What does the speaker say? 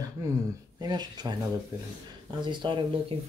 Maybe I should try another food. As he started looking